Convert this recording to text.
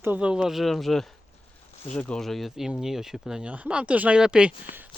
To zauważyłem, że gorzej jest, im mniej oświetlenia. Mam też najlepiej.